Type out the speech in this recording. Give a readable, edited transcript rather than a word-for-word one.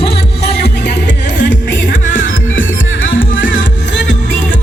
เพิ่นก็น้อยอยากเดินไปทางสาวหมอลำคือน้องนี่ก็